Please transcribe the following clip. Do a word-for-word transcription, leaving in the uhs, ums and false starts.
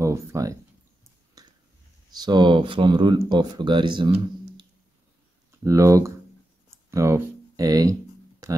Of five. So from rule of logarithm, log of a.